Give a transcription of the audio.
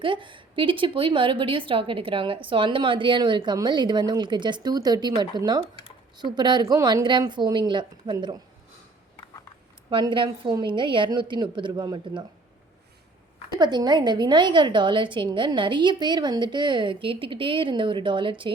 பிடிச்சு போய் மறுபடியும் ஸ்டாக் எடுக்கிறாங்க. ஸோ அந்த மாதிரியான ஒரு கம்மல் இது வந்து உங்களுக்கு ஜஸ்ட் 230 மட்டும்தான். சூப்பராக இருக்கும். 1 கிராம் ஃபோமிங்கில் வந்துடும். 1 கிராம் ஃபோமிங்க 230 ரூபா மட்டும்தான். பார்த்திங்கன்னா இந்த விநாயகர் டாலர் செயின்ங்க நிறைய பேர் வந்துட்டு கேட்டுக்கிட்டே இருந்த ஒரு டாலர் செயின்.